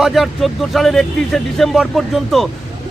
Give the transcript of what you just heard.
2014 সালের 31শে ডিসেম্বর পর্যন্ত।